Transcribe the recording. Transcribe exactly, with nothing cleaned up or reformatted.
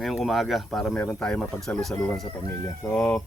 Ngayong umaga para meron tayo mapagsalu-saluhan sa pamilya. So,